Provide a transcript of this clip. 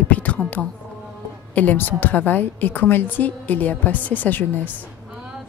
Depuis 30 ans. Elle aime son travail et, comme elle dit, elle y a passé sa jeunesse.